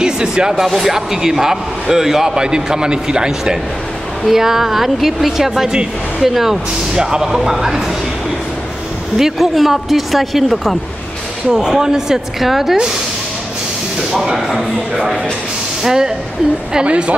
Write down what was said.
Hieß es ja, da wo wir abgegeben haben, ja, bei dem kann man nicht viel einstellen. Ja, angeblich ja bei dem. Genau. Ja, aber guck mal, alles ist schief. Wir gucken mal, ob die es gleich hinbekommen. So, vorne ist jetzt gerade. Kommt langsam die Bereiche. Er löst.